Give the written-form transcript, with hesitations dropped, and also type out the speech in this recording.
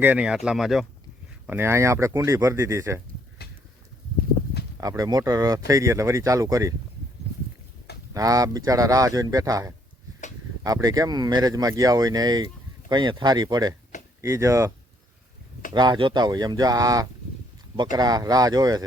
નહીં આટલામાં જો. અને અહીંયા આપણે કુંડી ભરી દીધી છે. આપણે મોટર થઈ ગઈ એટલે વરી ચાલુ કરી. આ બિચારા રાહ જોઈને બેઠા છે. આપણે કેમ મેરેજમાં ગયા હોય ને એ કઈ થારી પડે એ જ રાહ જોતા હોય એમ જો આ બકરા રાહ જોવે છે.